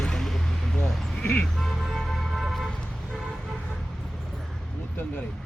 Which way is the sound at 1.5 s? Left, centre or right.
Centre.